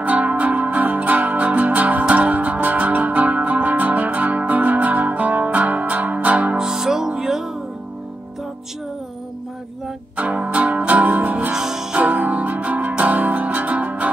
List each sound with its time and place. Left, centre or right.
0.0 s music: right
6.6 s music: centre
10.1 s music: right
11.5 s music: centre
12.0 s music: right